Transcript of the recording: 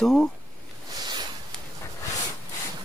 Temps.